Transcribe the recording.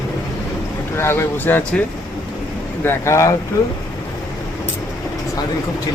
একটু রাগ হয়ে বসে আছে, দেখা একটু। সারাদিন খুব।